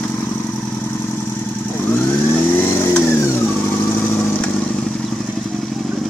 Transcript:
(no speech)